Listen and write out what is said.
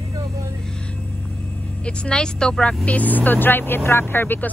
It's nice to practice to drive a truck here because